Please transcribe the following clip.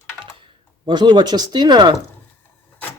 Важлива частина.